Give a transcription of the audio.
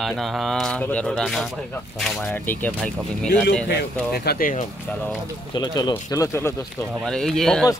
आना, हाँ जरूर आना। तो हमारे डीके भाई को भी मिलाते हैं दोस्तों, दिखाते हैं हम। चलो चलो चलो चलो चलो दोस्तों, हमारे ये।